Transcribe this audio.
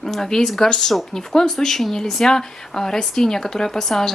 весь горшок. Ни в коем случае нельзя растение, которое посажено